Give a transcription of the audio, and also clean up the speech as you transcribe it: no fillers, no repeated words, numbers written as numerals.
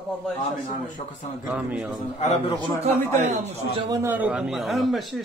Амин, амин. Шокасана. Амин, я Аллагь. Ара бир шу камидан, шу джаванар, амин, я Аллагь. Гьаммаше.